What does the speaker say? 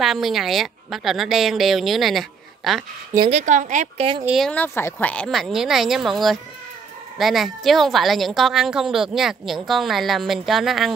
30 ngày á, bắt đầu nó đen đều như này nè. Đó, những cái con ép kén yến nó phải khỏe mạnh như này nha mọi người. Đây nè, chứ không phải là những con ăn không được nha. Những con này là mình cho nó ăn.